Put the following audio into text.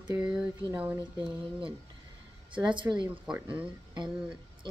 Through if you know anything, and so that's really important. And